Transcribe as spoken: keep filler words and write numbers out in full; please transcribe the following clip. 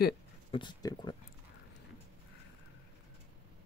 で、映ってるこれ。